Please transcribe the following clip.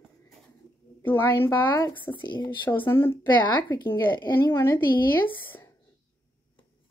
Blind box. Let's see, it shows on the back. We can get any one of these.